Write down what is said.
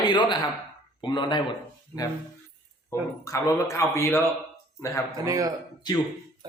มีรถนะครับ ผมนอนได้หมดนะครับ ผมขับรถมา9 ปีแล้วนะครับ อันนี้ก็ ชิว